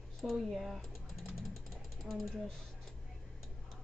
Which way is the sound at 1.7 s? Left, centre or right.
Centre.